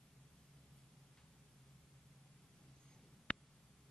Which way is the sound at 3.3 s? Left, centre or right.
Left.